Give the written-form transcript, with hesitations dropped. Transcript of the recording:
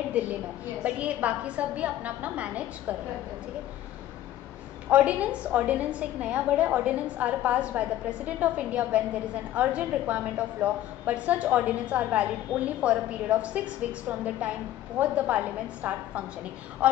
Delhi में, but ये बाकी सब भी अपना अपना मैनेज कर रहे हैं, ठीक है। ऑर्डिनेंस, ऑर्डिनेंस एक नया वर्ड है। Ordinance are passed by the President of India when there is an urgent requirement of law, but such ordinance are valid only for a period of 6 weeks from the time both the parliament start functioning.